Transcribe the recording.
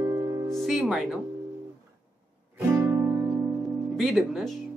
C minor, B diminished.